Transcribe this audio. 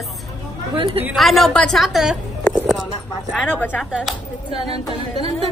I know bachata. No, not bachata. I know bachata.